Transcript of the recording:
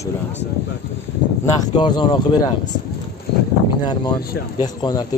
Ko'ramiz. Naqdga arzonroq qilib beramiz. Minarmon dehqon.